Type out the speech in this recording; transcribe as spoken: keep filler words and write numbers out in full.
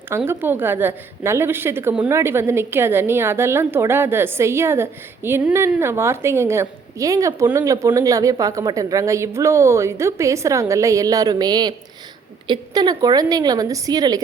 அங்கே போகாத, நல்ல விஷயத்துக்கு முன்னாடி வந்து நிற்காத, நீ அதெல்லாம் தொடாத, செய்யாத, என்னென்ன வார்த்தைங்கங்க. ஏங்க பொண்ணுங்களை பொண்ணுங்களாவே பார்க்க மாட்டேன்றாங்க? இவ்வளோ இது பேசுகிறாங்கல்ல எல்லாருமே. எத்தனை குழந்தைங்கள வந்து சீரழிக்க.